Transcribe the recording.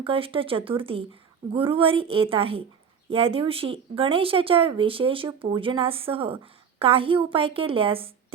संकष्ट चतुर्थी गुरुवारी येत आहे. या दिवशी गणेशाच्या विशेष पूजनासह काही उपाय केल्यास.